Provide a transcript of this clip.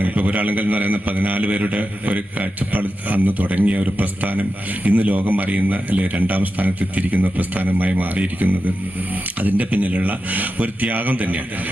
ഇപ്പോൾ ഊരാളുങ്കൽ എന്ന് പറയുന്ന 14 പേരുടെ ഒരു കാഴ്ചപ്പാട് അന്ന് തുടങ്ങിയ ഒരു പ്രസ്ഥാനം ഇന്ന് ലോകം അറിയുന്ന അല്ലെ രണ്ടാം സ്ഥാനത്തെത്തിയിരിക്കുന്ന പ്രസ്ഥാനമായി മാറിയിരിക്കുന്നത് അതിന്റെ പിന്നിലുള്ള ഒരു ത്യാഗം തന്നെയാണ്.